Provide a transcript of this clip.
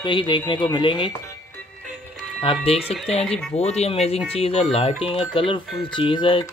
पे ही देखने को मिलेंगे। आप देख सकते हैं जी, बहुत ही अमेजिंग चीज़ है, लाइटिंग है, कलरफुल चीज़ है।